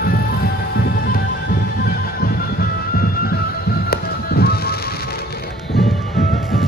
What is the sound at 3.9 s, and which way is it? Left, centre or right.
Music, left.